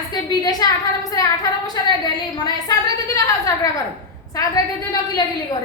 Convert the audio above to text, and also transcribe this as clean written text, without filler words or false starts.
আজকে বিদেশে 18 বছরে 18 বছরে ডেলি মানে সাত রাতের দিনও ঝগড়া করে, সাত রাতের দিনও কিলাকিলি করে।